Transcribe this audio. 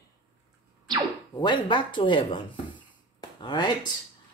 Went back to heaven. All right.